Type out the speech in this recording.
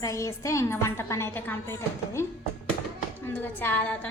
Fry చేస్తే ఇంకా వంట పని అయితే కంప్లీట్ అవుతుంది. ముందుగా చాలా.